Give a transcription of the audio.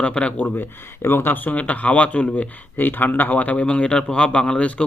ঘোরাফেরা করবে এবং তার সঙ্গে একটা হাওয়া চলবে, সেই ঠান্ডা হাওয়া থাকবে এবং এটার প্রভাব বাংলাদেশকেও।